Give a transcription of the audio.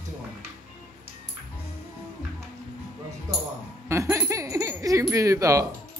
Kurang sitok, Bang. Sing ndi to?